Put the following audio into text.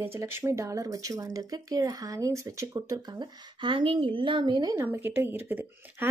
Gajalakshmi dollar வச்சு வந்திருக்கு. கீழே ஹேங்கிங்ஸ் வச்சு கொடுத்துருக்காங்க. ஹேங்கிங் எல்லாமே நம்மக்கிட்ட இருக்குது.